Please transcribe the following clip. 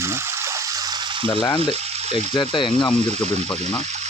இந்த லேண்டு எக்ஸாக்டாக எங்கே அமைஞ்சிருக்கு அப்படின்னு பார்த்தீங்கன்னா,